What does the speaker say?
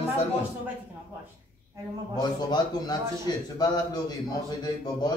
من باش صحبت کنم، باش. باش صحبت کنم، نه چشه، چه بد اخلاقی، ما خیلی با باش.